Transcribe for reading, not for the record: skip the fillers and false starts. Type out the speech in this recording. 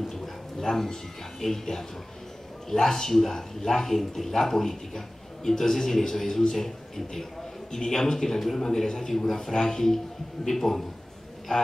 Cultura, la música, el teatro, la ciudad, la gente, la política, y entonces en eso es un ser entero. Y digamos que de alguna manera esa figura frágil de Pombo.